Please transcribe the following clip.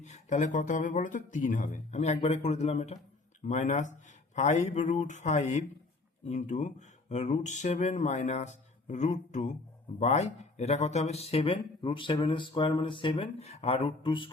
তাহলে কত হবে বলো তো? তিন হবে। আমি একবারে করে দিলাম এটা। Minus five root five into root seven minus root two by এটা কত হবে? সেভেন, রুট সেভেনের স্কোয়ার মানে সেভেন, আর রুট টু।